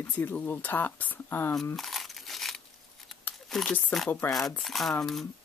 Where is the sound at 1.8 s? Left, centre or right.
Centre.